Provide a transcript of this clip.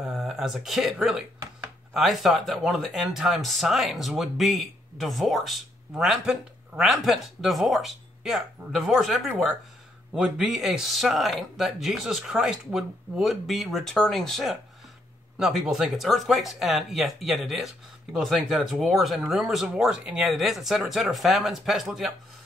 As a kid, really, I thought that one of the end time signs would be divorce. Rampant, rampant divorce. Yeah, divorce everywhere would be a sign that Jesus Christ would be returning soon. Now, people think it's earthquakes, and yet it is. People think that it's wars and rumors of wars, and yet it is, et cetera, et cetera. Famines, pestilence, yeah.